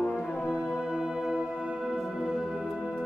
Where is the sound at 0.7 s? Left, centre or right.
Centre.